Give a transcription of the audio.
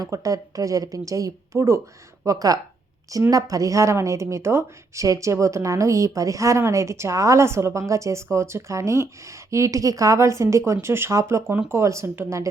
అనుకున్నట్లు జరిపించే ఇప్పుడు ఒక చిన్న పరిహారం అనేది మీతో షేర్ చేయబోతున్నాను. ఈ పరిహారం అనేది చాలా సులభంగా చేసుకోవచ్చు. కానీ వీటికి కావాల్సింది కొంచెం షాప్లో కొనుక్కోవాల్సి ఉంటుందండి.